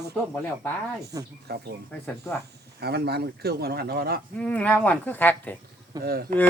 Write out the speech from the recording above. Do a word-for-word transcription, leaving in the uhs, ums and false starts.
บ่ท่วมบ่แล้วไป ครับผม ไปสั่นตัว หามันมันเครื่องมันหันเนาะเนาะ อืมน้ำมันคือคักแท้ เออ